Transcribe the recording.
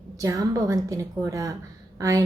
జాంబవంతిని కూడా ఆయన.